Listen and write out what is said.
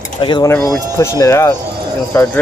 I guess whenever we're pushing it out, it's gonna start dripping.